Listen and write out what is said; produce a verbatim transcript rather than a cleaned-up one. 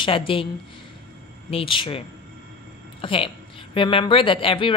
Shedding nature. Okay, remember that every